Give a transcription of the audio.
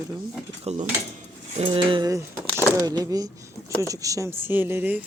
Bakalım. Şöyle bir çocuk şemsiyeleri.